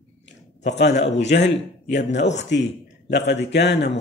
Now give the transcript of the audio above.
فقال أبو جهل: يا ابن أختي، لقد كان.